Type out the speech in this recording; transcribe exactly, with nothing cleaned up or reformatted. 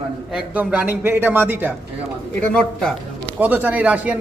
একদম রানিং। এটা মাদিটা, এটা নটটা। কত চান এই রাশিয়ান?